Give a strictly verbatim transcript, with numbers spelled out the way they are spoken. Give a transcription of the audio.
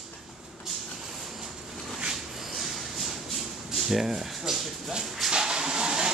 Yeah.